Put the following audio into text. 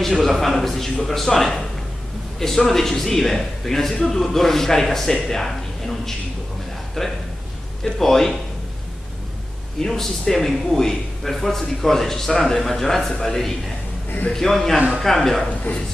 Cosa fanno queste 5 persone? E sono decisive, perché innanzitutto durano in carica 7 anni e non 5 come le altre, e poi in un sistema in cui per forza di cose ci saranno delle maggioranze ballerine, perché ogni anno cambia la composizione.